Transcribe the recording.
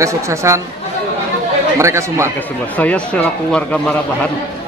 Kesuksesan mereka semua. Saya selaku warga Marabahan.